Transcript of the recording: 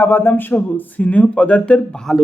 বাদাম সহ স্নেহ পদার্থের ভালো।